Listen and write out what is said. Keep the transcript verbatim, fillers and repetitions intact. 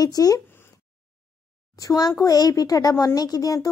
ଛୁଆଙ୍କୁ ଏଇ ପିଠାଟା ବନେଇକି ଦିଅନ୍ତୁ।